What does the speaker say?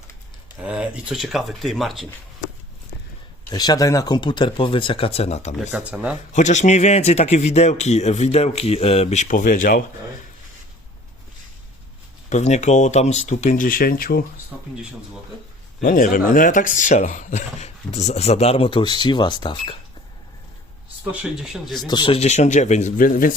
I co ciekawe, ty, Marcin, siadaj na komputer, powiedz, jaka cena tam jest. Jaka cena? Chociaż mniej więcej takie widełki byś powiedział. Pewnie koło tam 150. 150 zł? No nie wiem, no ja tak strzelam. Za darmo to uczciwa stawka. 169. 169, więc.